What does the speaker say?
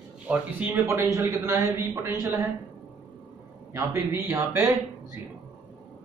और इसी में पोटेंशियल कितना है, V potential है, यहां पे V, यहां पे 0।